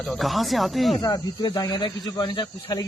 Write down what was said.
कहाँ से आते हैं? স্যার, ভিতরে জায়গাটা কিছু পাইনি স্যার, কুশালে।